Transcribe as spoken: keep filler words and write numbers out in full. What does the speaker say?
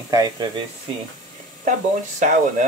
Tá aí pra ver se tá bom de sal ou não.